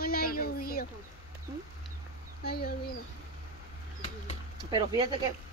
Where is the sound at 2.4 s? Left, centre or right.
Left.